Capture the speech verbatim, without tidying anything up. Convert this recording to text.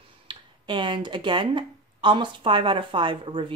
And again, almost five out of five reviews.